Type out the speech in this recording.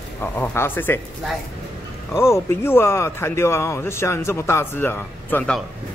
哦哦，好，谢谢。来。哦，朋友啊，谈到啊，哦，这虾仁这么大只啊，赚到了。